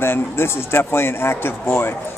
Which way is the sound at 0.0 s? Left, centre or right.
Left.